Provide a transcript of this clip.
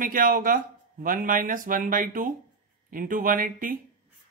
में क्या होगा, 1 minus 1/2 into 180।